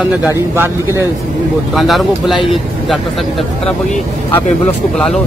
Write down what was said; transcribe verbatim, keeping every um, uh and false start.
हमने गाड़ी बाहर निकले, वो दुकानदारों को बुलाए, ये डॉक्टर साहब की तबीयत खराब हो गई, आप एम्बुलेंस को बुला लो।